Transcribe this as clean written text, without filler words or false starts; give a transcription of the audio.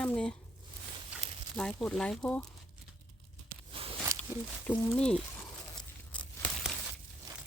ามเนี่ย หลายโพดหลายโพ จุ่มนี่